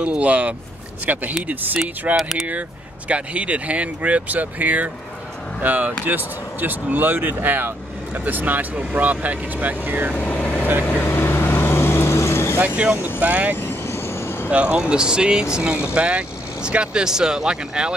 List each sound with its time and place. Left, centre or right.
0.0 s speech: right
2.1 s speech: centre
3.1 s speech: right
10.1 s vehicle: left
10.9 s vehicle: left
12.5 s speech: right
13.6 s vehicle: left
14.5 s speech: right